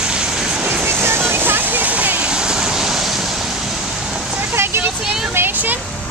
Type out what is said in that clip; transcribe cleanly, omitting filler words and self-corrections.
Excuse me, sir, can we talk to you today? Sir, can I give you some information?